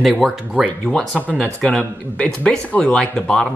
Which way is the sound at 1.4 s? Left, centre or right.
Centre.